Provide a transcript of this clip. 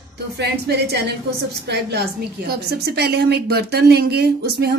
तो फ्रेंड्स, मेरे चैनल को सब्सक्राइब लाजमी किया। तो अब सबसे पहले हम एक बर्तन लेंगे, उसमें हम